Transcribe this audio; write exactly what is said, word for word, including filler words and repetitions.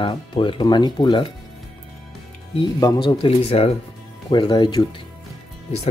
Poderlo manipular, y vamos a utilizar cuerda de yute. Esta